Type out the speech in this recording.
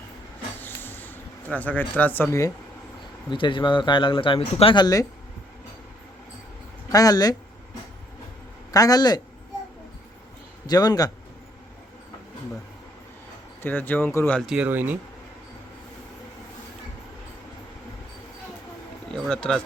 तर असा काही त्रास चालू आहे बिचारीच्या मागं. काय लागलं काय मी. तू काय खाल्लंय? काय खाल्लंय? काय खाल्लंय? जेवण का? बरं, तिला जेवण करू घालतीये रोहिणी. एवढा त्रास.